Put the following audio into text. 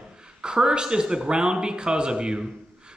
Cursed is the ground because of you.